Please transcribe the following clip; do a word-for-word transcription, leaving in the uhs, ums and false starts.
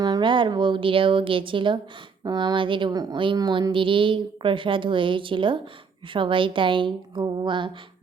আমরা আর বৌদিরাও গেছিলো। আমাদের ওই মন্দিরেই প্রসাদ হয়েছিল, সবাই তাই।